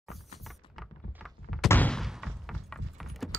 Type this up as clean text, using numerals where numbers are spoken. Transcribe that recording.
(no speech)